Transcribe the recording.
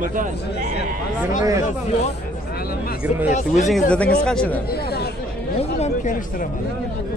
27. 27. O'zingiz dedingiz qanchadan? O'zim ham kelishtiraman.